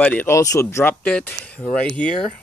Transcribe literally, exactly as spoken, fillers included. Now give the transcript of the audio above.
But it also dropped it right here.